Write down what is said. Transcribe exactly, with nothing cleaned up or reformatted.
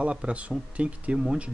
Para som tem que ter um monte.